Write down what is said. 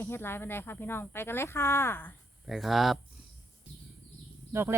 เฮ็ดหลายปานใดค่ะพี่น้องไปกันเลยค่ะ ไปครับ ดอกแร